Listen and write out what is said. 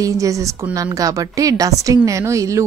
Clean చేసేసుకున్నాను కాబట్టి dusting నేను ఇల్లు.